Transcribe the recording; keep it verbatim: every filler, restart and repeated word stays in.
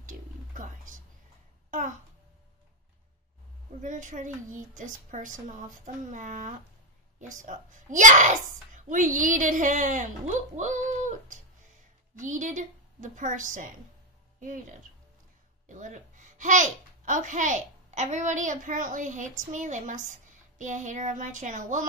Do, you guys? Oh. We're gonna try to yeet this person off the map. Yes. Oh. Yes! We yeeted him! Woot woot! Yeeted the person. Yeeted. We let it. Hey! Okay. Everybody apparently hates me. They must be a hater of my channel. Well,